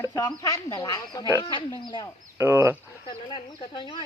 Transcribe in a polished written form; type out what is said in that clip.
2,000 นั่นล่ะ ให้ 1,000 แล้ว เออ ขนาดนั้นมันก็ทยอย